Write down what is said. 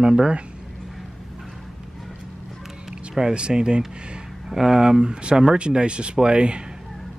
Remember. It's probably the same thing. So a merchandise display.